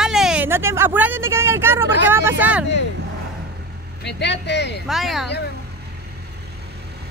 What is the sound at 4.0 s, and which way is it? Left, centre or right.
Speech, left.